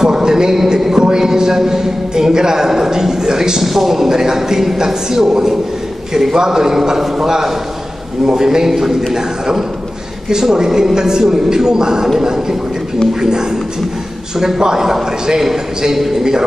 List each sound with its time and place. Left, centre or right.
0.0 s a man's voice: centre
3.6 s a man's voice: centre